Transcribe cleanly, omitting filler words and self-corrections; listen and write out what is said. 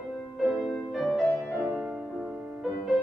(no speech)